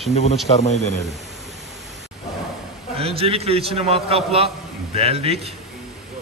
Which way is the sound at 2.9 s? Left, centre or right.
Right.